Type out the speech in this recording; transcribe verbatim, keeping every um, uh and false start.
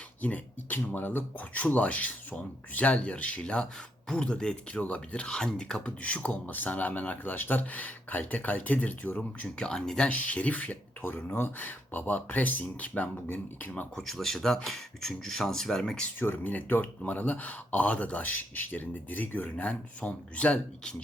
Yine iki numaralı Koçulaş son güzel yarışıyla burada da etkili olabilir. Handikapı düşük olmasına rağmen arkadaşlar kalite kalitedir diyorum. Çünkü anneden Şerif torunu, baba Pressing. Ben bugün iki numara Koçulaş'a da üçüncü şansı vermek istiyorum. Yine dört numaralı Ağdadaş işlerinde diri görünen son güzel ikinci.